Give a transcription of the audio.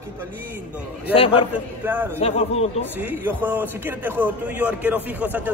Lindo. ¿Sabes jugar? Claro. ¿Sabes jugar fútbol tú? Sí, yo juego, si quieres te juego tú y yo, arquero fijo, saca.